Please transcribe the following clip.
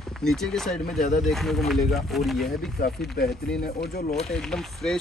नीचे के साइड में ज़्यादा देखने को मिलेगा और यह भी काफ़ी बेहतरीन है। और जो लॉट है एकदम फ्रेश।